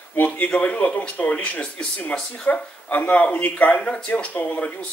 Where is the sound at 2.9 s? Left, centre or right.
Left.